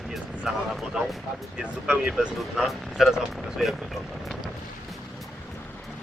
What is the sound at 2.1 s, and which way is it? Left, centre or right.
Speech, centre.